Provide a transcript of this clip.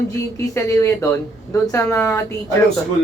Jinky Saliwe doon sa mga teacher ko. Anong school?